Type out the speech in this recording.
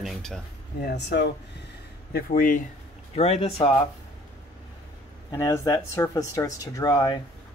To. Yeah, so if we dry this off, and as that surface starts to dry,